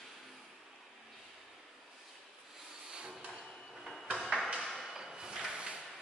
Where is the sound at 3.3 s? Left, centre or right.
Centre.